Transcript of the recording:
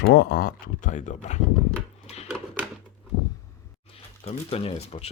A tutaj dobra. To mi to nie jest potrzebne.